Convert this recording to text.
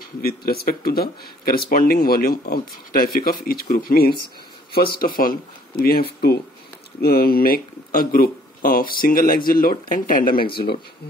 with respect to the corresponding volume of traffic of each group. Means first of all we have to make a group of single axle load and tandem axle load.